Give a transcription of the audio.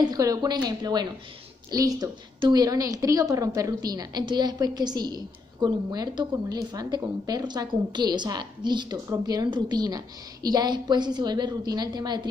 Les coloco un ejemplo. Bueno, listo, tuvieron el trío para romper rutina. Entonces ya después, ¿qué sigue? Con un muerto, con un elefante, con un perro, o sea, ¿con qué? O sea, listo, rompieron rutina. Y ya después, si se vuelve rutina el tema de trío,